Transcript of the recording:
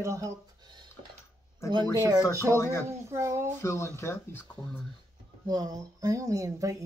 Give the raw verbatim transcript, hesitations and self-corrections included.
It'll help one day Maybe we should our start calling it children grow. Phil and Kathy's Corner. Well, I only invite you.